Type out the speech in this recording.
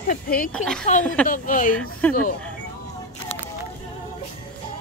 앞에 베이킹 파우더가 있어.